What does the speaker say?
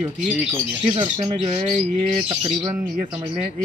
होती है। ठीक हो गया। इस अरसे में जो है ये तकरीबन ये समझ लें।